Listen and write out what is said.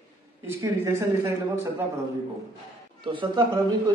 इसकी rejection list आई लगभग 17 फरवरी को। तो 17 फरवरी को।